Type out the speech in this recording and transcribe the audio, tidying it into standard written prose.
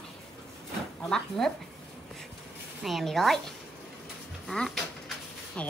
Đậu bắp mướp. Này là mì gói. Đó. Này.